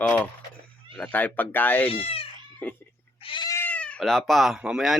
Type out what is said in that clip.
Oh, wala tayong pagkain. Wala pa, mamaya.